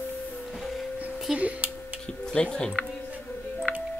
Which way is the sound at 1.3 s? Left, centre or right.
Right.